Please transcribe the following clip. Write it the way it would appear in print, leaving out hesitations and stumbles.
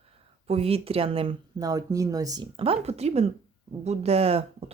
повітряним на одній нозі. Вам потрібен буде.